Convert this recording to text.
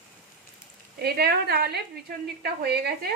এটাও তাহলে পিছন দিকটা হয়ে গেছে।